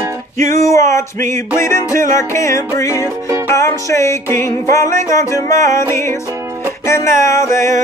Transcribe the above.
You watch me bleed until I can't breathe. I'm shaking, falling onto my knees. And now that